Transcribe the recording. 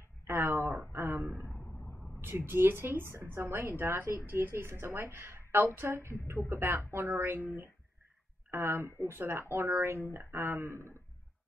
Our to deities in some way, and deities in some way. Altar can talk about honoring, also about honoring.